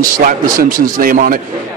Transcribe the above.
Slap the Simpsons name on it.